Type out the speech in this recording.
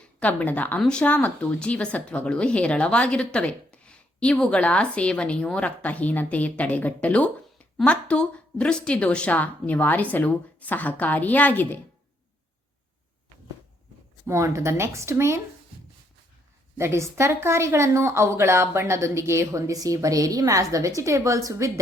ಕಬ್ಬಿಣದ ಅಂಶ ಮತ್ತು ಜೀವಸತ್ವಗಳು ಹೇರಳವಾಗಿರುತ್ತವೆ. ಇವುಗಳ ಸೇವನೆಯು ರಕ್ತಹೀನತೆ ತಡೆಗಟ್ಟಲು ಮತ್ತು ದೃಷ್ಟಿದೋಷ ನಿವಾರಿಸಲು ಸಹಕಾರಿಯಾಗಿದೆ. Move to the next main, that is ತರಕಾರಿಗಳನ್ನು ಅವುಗಳ ಬಣ್ಣದೊಂದಿಗೆ ಹೊಂದಿಸಿ ಬರೆಯಿರಿ. Match the vegetables with.